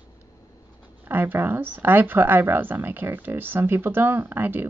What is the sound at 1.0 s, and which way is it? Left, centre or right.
Speech, right.